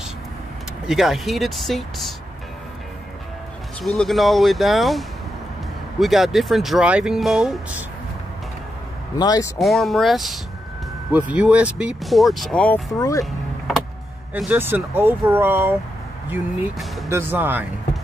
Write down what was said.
You got heated seats. So we're looking all the way down. We got different driving modes. Nice armrests with USB ports all through it. And just an overall unique design.